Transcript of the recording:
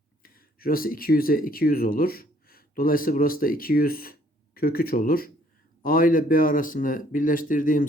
Şurası 200'e 200 olur. Dolayısıyla burası da 200 kök 3 olur. A ile B arasını birleştirdiğim